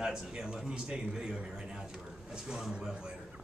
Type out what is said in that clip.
Hudson. Yeah, look, he's taking video of you right now, Jordan. That's going on the web later.